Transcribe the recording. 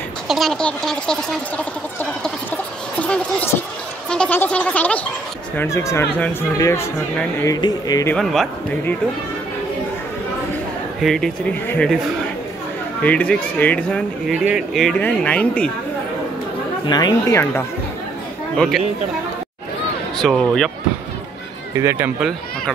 59, 58, 59, 60, 61, 62, 63, 64, 55, 66, 67, 68, 69, 72, 73, 74, 75. 76, 77, 78, 79, 80, 81, what, 82, 83, 84, 86, 87, 88, 89, 90, 90 అంట. Okay, so yup, ఇదే temple. అక్కడ.